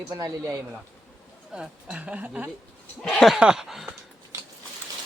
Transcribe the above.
पण आलेली आहे मला. गेली.